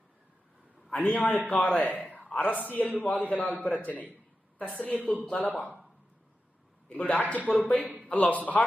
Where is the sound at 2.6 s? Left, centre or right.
Left.